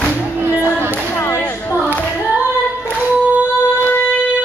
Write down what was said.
Bỏ.